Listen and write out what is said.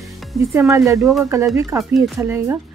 जिससे हमारे लड्डुओं का कलर भी काफ़ी अच्छा लगेगा।